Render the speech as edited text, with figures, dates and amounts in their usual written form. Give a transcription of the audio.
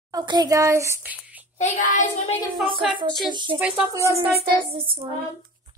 Okay, guys. Hey guys, we're making phone questions. First off, we want to start this. One.